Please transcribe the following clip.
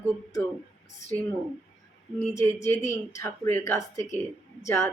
গুপ্ত শ্রীম নিজে যেদিন ঠাকুরের কাছ থেকে যা।